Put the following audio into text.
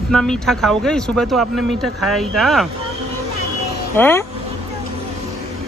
इतना मीठा खाओगे? सुबह तो आपने मीठा खाया ही था। हैं?